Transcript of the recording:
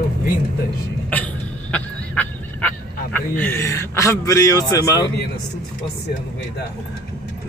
Vintage. Abriu. Abriu o semáforo. As meninas tudo passeando no meio da rua.